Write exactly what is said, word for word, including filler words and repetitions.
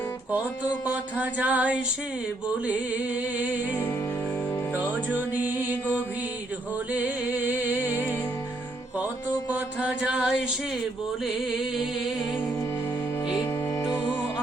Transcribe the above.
কত কথা যায় সে বলে, রজনী গভীর হলে কত কথা যায় সে বলে। একটু।